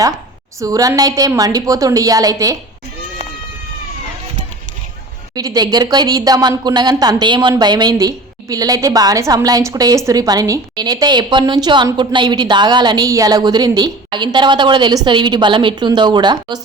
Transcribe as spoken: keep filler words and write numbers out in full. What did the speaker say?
సూరన్న అయితే మండిపోతుండు ఇయ్యాలైతే. వీటి దగ్గరకు తీద్దాం అనుకున్నా కానీ తంతేమో అని భయమైంది. ఈ పిల్లలైతే బాగానే సంలాయించుకుంటే చేస్తారు ఈ పనిని. నేనైతే ఎప్పటి నుంచో అనుకుంటున్నా వీటి దాగాలని, ఇవాళ కుదిరింది. తాగిన తర్వాత కూడా తెలుస్తుంది వీటి బలం ఎట్లుందో కూడా.